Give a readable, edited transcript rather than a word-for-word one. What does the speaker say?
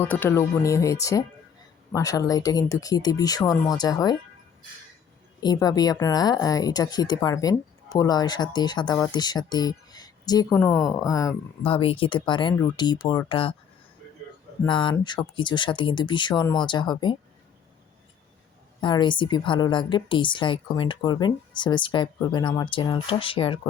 কতটা লোভনীয় হয়েছে মাশাআল্লাহ। এটা কিন্তু খেতে ভীষণ মজা হয়। এইভাবেই আপনারা এটা খেতে পারবেন পোলাওয়ের সাথে, সাদা ভাতের সাথে, যে কোনো ভাবেই খেতে পারেন। রুটি, পরোটা, নান সব কিছুর সাথে কিন্তু ভীষণ মজা হবে। আর রেসিপি ভালো লাগলে please like, comment করবেন, সাবস্ক্রাইব করবেন আমার চ্যানেলটা, শেয়ার করবেন।